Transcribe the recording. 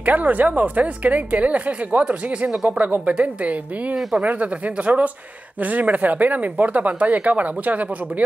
Carlos Llama, ¿ustedes creen que el LG G4 sigue siendo compra competente? Vi por menos de 300 euros, no sé si merece la pena, me importa pantalla y cámara. Muchas gracias por su opinión.